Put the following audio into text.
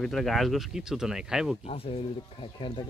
ভিতরে ঘাস ঘুষ কিচ্ছু তো নাই, খাইবো কি? আছে। খের।